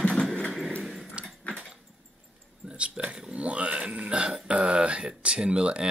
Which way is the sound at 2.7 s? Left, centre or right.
Right.